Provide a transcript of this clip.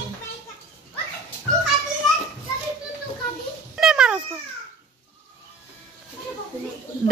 नहीं मारो उसको।